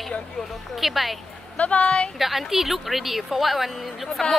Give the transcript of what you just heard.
Okay, bye. Bye-bye. The auntie look ready. For what one look some more.